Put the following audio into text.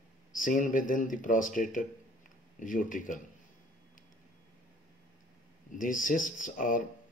seen within the prostatic utricle. These cysts are